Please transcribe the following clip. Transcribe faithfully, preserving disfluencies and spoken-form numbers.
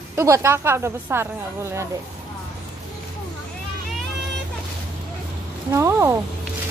Itu buat kakak udah besar, nggak boleh adek. No.